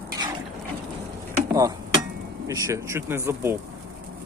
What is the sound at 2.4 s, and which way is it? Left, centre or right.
Speech, centre.